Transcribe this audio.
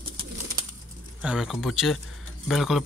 ایہہ ویکھو بچے بالکل۔